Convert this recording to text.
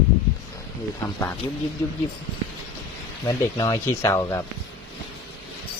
ดูทำปากยุบยิบยุบยิบ เหมือนเด็กน้อยขี้เศร้าครับ